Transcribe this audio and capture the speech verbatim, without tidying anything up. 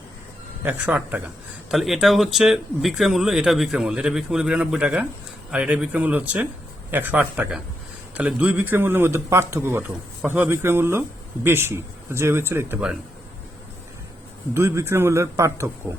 একশো আট টাকা। তাহলে এটাও হচ্ছে বিক্রয় মূল্য, এটাও বিক্রয় মূল্য। এটা বিক্রয় মূল্য বিরানব্বই টাকা আর এটা বিক্রয় মূল্য হচ্ছে একশো আট টাকা। তাহলে দুই বিক্রয় মূল্যের মধ্যে পার্থক্য কত, অথবা বিক্রয় মূল্য বেশি, যে হচ্ছে লিখতে পারেন দুই বিক্রয় মূল্যের পার্থক্য।